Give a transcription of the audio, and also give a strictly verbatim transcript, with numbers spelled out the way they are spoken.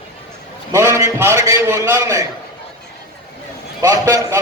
म्हणून मी फार काही बोलणार नाही. डॉक्टर.